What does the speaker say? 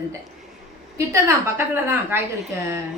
கிட்ட தான், பக்கத்தில் தான் காய்கறி.